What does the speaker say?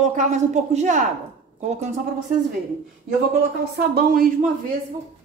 Colocar mais um pouco de água, colocando só pra vocês verem. E eu vou colocar o sabão aí de uma vez, vou